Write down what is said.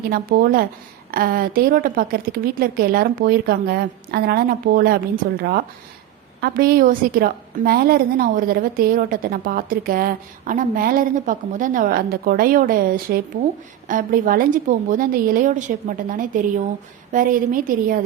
நான் போகல, தேரோட்டம் பார்க்கறதுக்கு வீட்டில் இருக்க எல்லாரும் போயிருக்காங்க, அதனால் நான் போகல அப்படின்னு சொல்கிறா. அப்படியே யோசிக்கிறா, மேலே இருந்து நான் ஒரு தடவை தேரோட்டத்தை நான் பார்த்துருக்கேன், ஆனால் மேலேருந்து பார்க்கும்போது அந்த அந்த கொடையோட ஷேப்பும் அப்படி வளைஞ்சு போகும்போது அந்த இலையோட ஷேப் மட்டும்தானே தெரியும், வேறு எதுவுமே தெரியாது.